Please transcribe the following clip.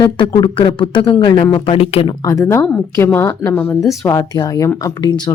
கொடுக்குற புத்தகங்கள் நம்ம படிக்கணும். அதுதான் முக்கியமாக நம்ம வந்து சுவாத்தியாயம் அப்படின்னு.